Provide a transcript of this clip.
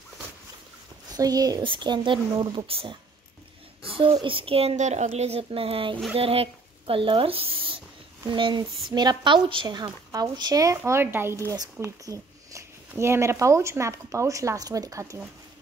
सो ये उसके अंदर नोटबुक्स है। सो इसके अंदर अगले जिप में है, इधर है कलर्स, मीन्स मेरा पाउच है, हाँ पाउच है और डायरी है स्कूल की। ये है मेरा पाउच, मैं आपको पाउच लास्ट में दिखाती हूँ।